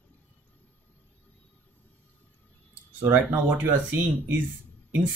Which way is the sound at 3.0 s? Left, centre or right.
Right.